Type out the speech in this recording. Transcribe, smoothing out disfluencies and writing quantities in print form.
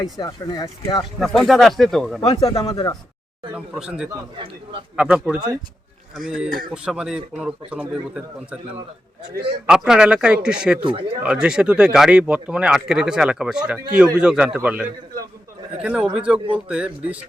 আইসে আসে নাই আজকে আসতে। না, পঞ্চায়েত আসছে তো ওখানে। পঞ্চায়েত আমাদের আছে। নাম প্রসেনজিৎ মণ্ডল। আপনার পরিচয়? আমি কুর্শামারি 1595 বুথের পঞ্চায়েত মেম্বার। আপনার এলাকায় একটি সেতু, যে সেতুতে গাড়ি বর্তমানে আটকে রেখেছে এলাকাবাসীরা, কি অভিযোগ জানতে পারলেন? এখানে অভিযোগ বলতে ব্রিজ।